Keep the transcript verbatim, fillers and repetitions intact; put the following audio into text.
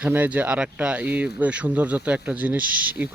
এখানে যে আর একটা ই সৌন্দর্যত একটা জিনিস ই।